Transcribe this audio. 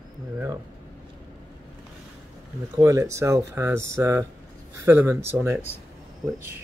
There we are. And the coil itself has filaments on it, which